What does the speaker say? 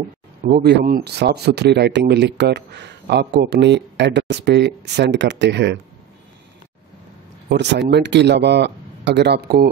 वो भी हम साफ़ सुथरी राइटिंग में लिखकर आपको अपने एड्रेस पे सेंड करते हैं। और असाइनमेंट के अलावा अगर आपको